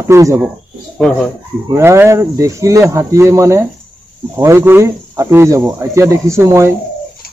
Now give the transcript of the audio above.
আঁতৰি যাব। হয় হয়। ঘোঁৰাৰ দেখিলে হাতীয়ে মানে ভয় কৰি আঁতৰি যাব। এতিয়া দেখিছোঁ মই।